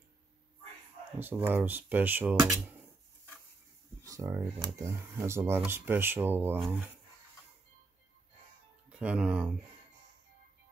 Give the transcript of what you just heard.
There's a lot of special, sorry about that. Has a lot of special kind of.